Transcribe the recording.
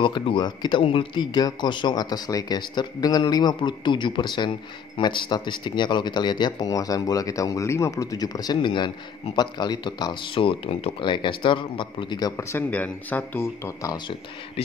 Babak kedua kita unggul 3-0 atas Leicester dengan 57% match statistiknya. Kalau kita lihat ya, penguasaan bola kita unggul 57% dengan 4 kali total shoot. Untuk Leicester 43% dan 1 total shoot. Di